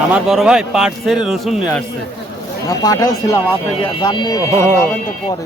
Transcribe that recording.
আমার বড় ভাই পাট ছেড়ে রসুন নিয়ে আসছে। না, পাঠাও ছিলাম, আপনি জাননি, যাবেন তো পরে।